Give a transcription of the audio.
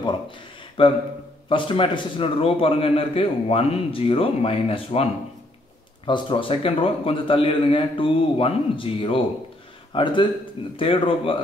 போகிறோம். இப்போ first மேட்ரிக்ஸேஷனோட row பாருங்கள், என்ன இருக்குது? 1 0 -1 first row. Second row கொஞ்சம் தள்ளி எழுதுங்க, 2 1 0. அடுத்து தேர்ட் ரோ.